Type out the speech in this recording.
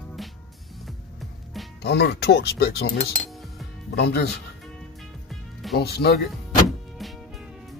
I don't know the torque specs on this, but I'm just gonna snug it.